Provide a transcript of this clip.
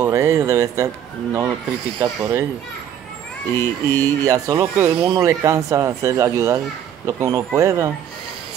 Por ellos, debe estar, no criticar por ellos. Y a solo que uno le cansa hacer, ayudar lo que uno pueda.